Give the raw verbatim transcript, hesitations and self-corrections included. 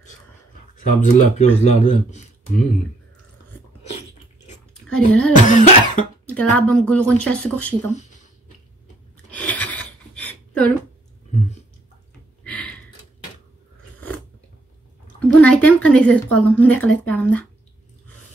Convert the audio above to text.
Sabzilar, piyozlarni. Hmm. Qaranglar, labim labim gulg'unchasiga o'xshaydi. To'g'ri. Buni aytaymi, qanday sezib qoldim bunday qilayotganimda.